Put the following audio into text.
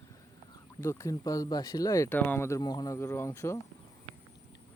দক্ষিণ পাশ বাসিলা, এটাও আমাদের মহানগরের অংশ।